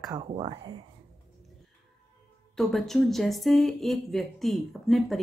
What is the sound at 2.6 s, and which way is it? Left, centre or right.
Speech, centre.